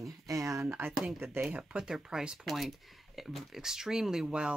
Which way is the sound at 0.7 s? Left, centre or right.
Right.